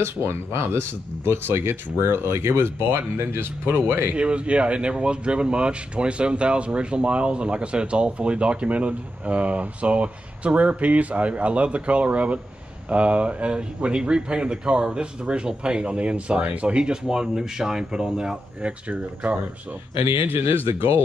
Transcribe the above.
This one, wow, this looks like it's rare. Like it was bought and then just put away. It was, yeah, it never was driven much. 27,000 original miles, and like I said, it's all fully documented. So it's a rare piece. I love the color of it. And when he repainted the car, this is the original paint on the inside. Right. So he just wanted a new shine put on the exterior of the car. Right. So, and the engine is the gold.